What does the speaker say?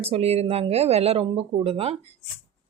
சொல்லியிருந்தாங்க. விலை ரொம்ப கூட தான்.